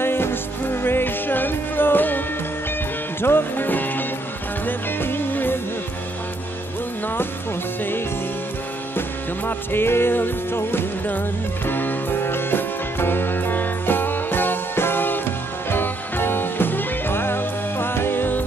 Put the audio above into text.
Inspiration flows. Talking lifting river will not forsake me till my tale is told and done. While the fire.